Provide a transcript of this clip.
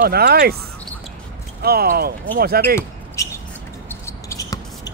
Oh, nice. Oh, one more, Sabi.